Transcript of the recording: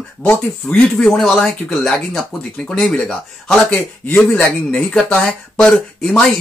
बहुत ही फ्लूइड भी होने वाला है क्योंकि लैगिंग आपको देखने को नहीं मिलेगा। हालांकि ये भी लैगिंग नहीं करता है, पर MIUI